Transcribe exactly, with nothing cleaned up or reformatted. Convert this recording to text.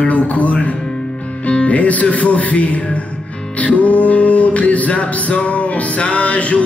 L'eau coule et se faufile toutes les absences un jour.